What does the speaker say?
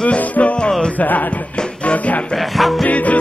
The stars, and you can be happy.